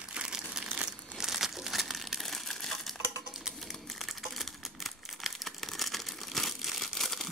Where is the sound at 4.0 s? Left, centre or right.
Centre.